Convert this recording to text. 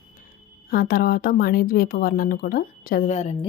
ఆ తర్వాత మణిద్వీప వర్ణన కూడా చదివారండి.